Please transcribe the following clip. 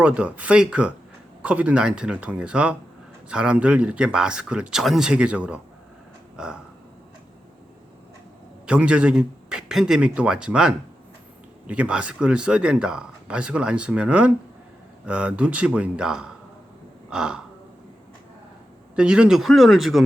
Fraud, fake COVID 19을 통해서 사람들 이렇게 마스크를 전 세계적으로 경제적인 팬데믹도 왔지만 이렇게 마스크를 써야 된다. 마스크를 안 쓰면은 눈치 보인다. 이런 이제 훈련을 지금.